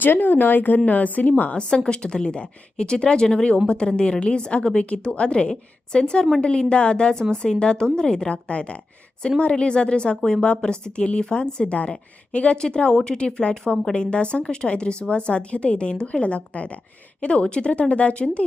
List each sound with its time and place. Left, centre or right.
0.0 s a woman's voice: left